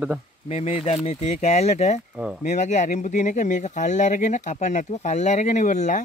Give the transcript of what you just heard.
මේ දැන් මේ තේ කෑල්ලට මේ වගේ අරිඹු තියෙන එක මේක කල් අරගෙන කපන්න නැතුව කල් අරගෙන ඉවරලා.